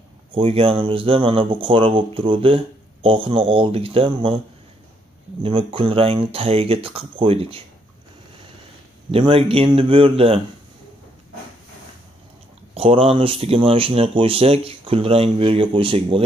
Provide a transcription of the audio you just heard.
Qo'yganimizda mana bu qora bo'lib turuvdi. Oqni oldikda buni demak kulrangni tagiga tiqib qo'ydik. Demak, endi bu yerda qorani ustiga mana shunday qo'ysak, kulrangni bu yerga qo'ysak bo'ladi.